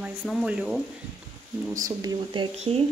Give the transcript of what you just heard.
Mas não molhou, não subiu até aqui.